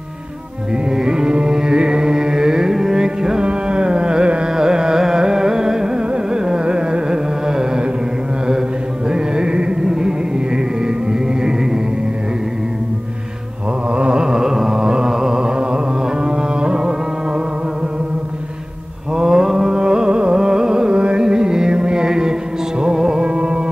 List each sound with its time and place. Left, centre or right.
0.9 s music: centre
9.1 s music: right
13.9 s a sound: right
14.2 s a sound: centre
16.3 s music: right
19.1 s mantra: centre
19.7 s carnatic music: right
21.2 s music: centre